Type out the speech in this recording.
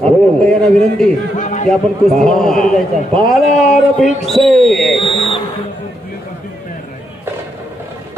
यांना विनंती की आपण कुस्ती लावण्यासाठी जायचं आहे. बाला रफिक शेख.